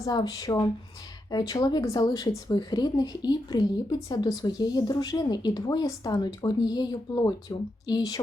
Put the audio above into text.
Що чоловік залишить своїх рідних і приліпиться до своєї дружини, і двоє стануть однією плоттю. І що